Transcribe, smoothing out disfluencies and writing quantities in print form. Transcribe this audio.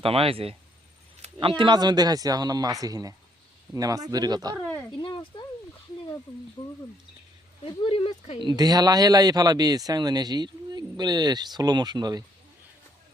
তামা হয়েছে। আমি তো মাঝে মধ্যে দেখাইছি, এখন আমি মাছই কিনে না, মাছ দূরের কথা। দেহা লাহে লাহে ফেলাবি স্যাং জানি আসি একবারে স্লো মোশন ভাবে।